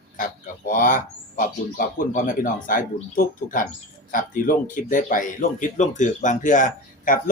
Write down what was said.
ครับก็ขอขอบคุณขอบคุณพ่อแม่พี่น้องสายบุญทุกทุกท่านครับที่ลงคลิปได้ไปลงผิดลงถืกบางเทื่อครับ